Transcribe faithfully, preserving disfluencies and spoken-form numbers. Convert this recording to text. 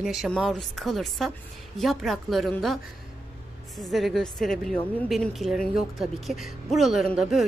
Güneşe maruz kalırsa yapraklarında, sizlere gösterebiliyor muyum? Benimkilerin yok tabii ki. Buralarında böyle.